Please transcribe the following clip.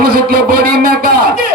సుట్లు బోడి మేక.